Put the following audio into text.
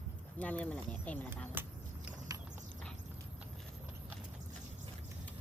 Nami man na eh manatawa.